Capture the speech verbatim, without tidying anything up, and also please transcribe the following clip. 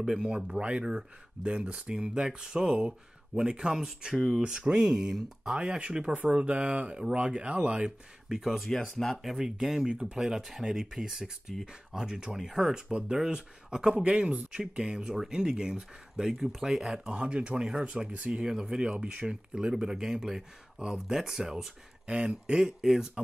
Bit more brighter than the Steam Deck. So when it comes to screen, I actually prefer the R O G Ally because yes, not every game you can play it at ten eighty p sixty, a hundred twenty hertz, but there's a couple games, cheap games or indie games, that you could play at a hundred twenty hertz. Like you see here in the video, I'll be showing a little bit of gameplay of Dead Cells, and it is